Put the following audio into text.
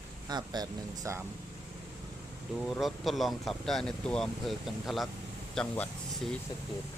5813 ดูรถทดลองขับได้ในตัวอำเภอกันทรลักษ์จังหวัดศรีสะเกษ